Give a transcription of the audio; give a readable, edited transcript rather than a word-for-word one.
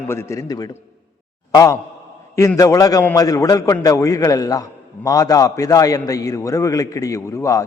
என்பது தெரிந்துவிடும். ஆம், இந்த உலகமும் அதில் உடல் கொண்ட உயிர்களெல்லாம் மாதா பிதா என்ற இரு உறவுகளுக்கிடையே உருவாகி.